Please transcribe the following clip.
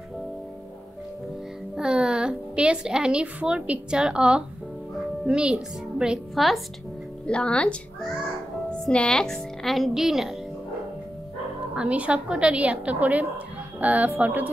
Paste any four picture of meals: breakfast, lunch, snacks and dinner. আমি সবকটারই একটা করে photo.